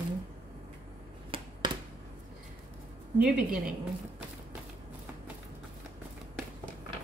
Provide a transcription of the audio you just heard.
New beginning.